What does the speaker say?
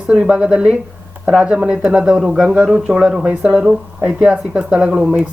ಮೈಸೂರು ವಿಭಾಗದಲ್ಲಿ ರಾಜಮನೆತನದವರು ಗಂಗರು, ಚೋಳರು, ಹೊಯ್ಸಳರು. ಐತಿಹಾಸಿಕ ಸ್ಥಳಗಳು.